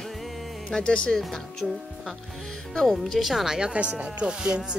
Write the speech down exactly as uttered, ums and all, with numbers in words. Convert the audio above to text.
那这是打珠，好，那我们接下来要开始来做编织。